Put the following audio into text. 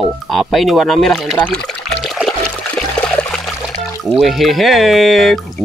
Apa ini warna merah yang terakhir? Wehehe.